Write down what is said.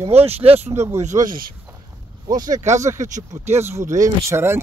Не можеш лесно да го излъжеш. После казаха, че по тези водоеми шараните.